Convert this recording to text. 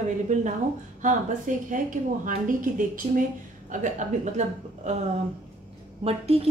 Available ना हो। हाँ, बस एक है कि वो हांडी की देगची में अगर अभी मतलब मट्टी की।